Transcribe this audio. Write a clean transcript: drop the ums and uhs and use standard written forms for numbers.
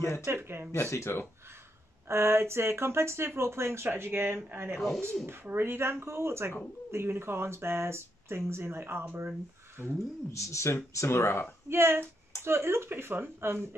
Favourite games. Yeah, TeeTurtle. It's a competitive role-playing strategy game, and it looks pretty damn cool. It's like the unicorns, bears, things in like armour and Similar art. Yeah, so it looks pretty fun.